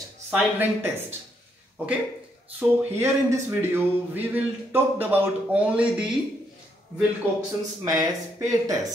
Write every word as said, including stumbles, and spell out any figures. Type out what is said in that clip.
Signed rank test. Okay, so here in this video we will talk about only the Wilcoxon's match pair test.